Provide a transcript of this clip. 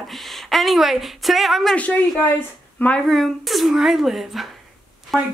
Anyway, today I'm going to show you guys my room. This is where I live. My